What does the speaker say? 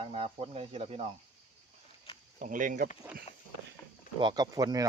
หน้าฝนกันสิล่ะพี่น้อง ต้องเร่งกับ ออกกับฝนพี่น้อง